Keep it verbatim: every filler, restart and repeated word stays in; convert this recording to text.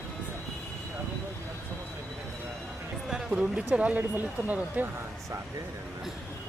ఇప్పుడు రెండు ఇచ్చారు ఆల్రెడీ, మళ్ళీ ఇస్తున్నారు అంటే. సార్.